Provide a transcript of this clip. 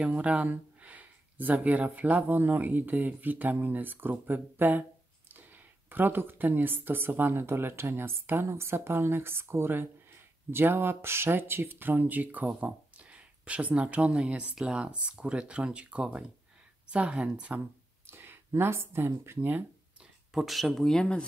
Ran, zawiera flawonoidy, witaminy z grupy B. Produkt ten jest stosowany do leczenia stanów zapalnych skóry, działa przeciwtrądzikowo. Przeznaczony jest dla skóry trądzikowej. Zachęcam. Następnie potrzebujemy